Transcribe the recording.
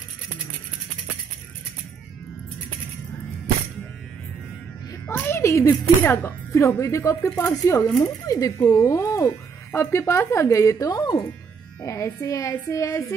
आई देख, फिर आ गया, फिर आ गई, देखो आपके पास ही आ गया मम्मी, देखो आपके पास आ गया ये तो। ऐसे ऐसे ऐसे।